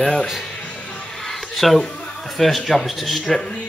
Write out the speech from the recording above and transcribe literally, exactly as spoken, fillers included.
Out. So the first job is to strip.